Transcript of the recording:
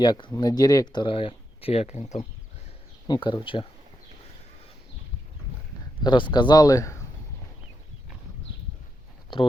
Як не директора, чи як він там. Ну, короче. Розказали.